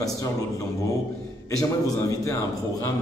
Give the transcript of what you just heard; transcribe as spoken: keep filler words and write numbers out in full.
Pasteur Lod Lombo et j'aimerais vous inviter à un programme.